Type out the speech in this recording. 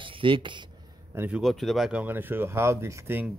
6. And if you go to the back, I'm going to show you how this thing